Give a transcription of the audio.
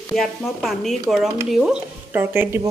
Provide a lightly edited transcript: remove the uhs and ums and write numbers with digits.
ইয়াত মই পানী গৰম দিওঁ তৰকাৰীত দিব।